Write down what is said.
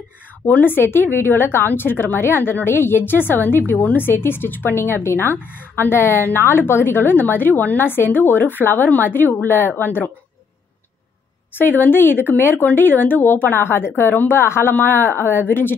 ஒன்று சேர்த்தி வீடியோவில் காமிச்சிருக்கிற மாதிரி அதனுடைய எட்ஜஸை வந்து இப்படி ஒன்று சேர்த்தி ஸ்டிச் பண்ணிங்க அப்படின்னா அந்த 4 பகுதிகளும் இந்த மாதிரி ஒன்றா சேர்ந்து ஒரு ஃப்ளவர் மாதிரி உள்ளே வந்துடும். ஸோ இது வந்து இதுக்கு மேற்கொண்டு இது வந்து ஓப்பன் ஆகாது, ரொம்ப அகலமாக விரிஞ்சு.